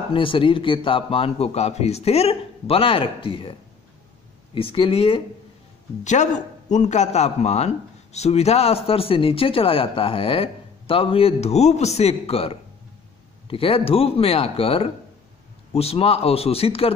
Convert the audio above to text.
अपने शरीर के तापमान को काफी स्थिर बनाए रखती है। इसके लिए जब उनका तापमान सुविधा स्तर से नीचे चला जाता है तब ये धूप सेक कर, ठीक है, धूप में आकर ऊष्मा अवशोषित कर।